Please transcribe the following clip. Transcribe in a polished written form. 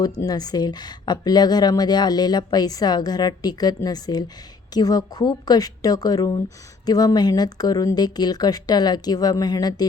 होत नसेल, आपल्या घरामध्ये आलेला पैसा घरात टिकत नसेल किंवा खूप कष्ट करून किंवा मेहनत करून देखील कष्टाला किंवा मेहनतीला.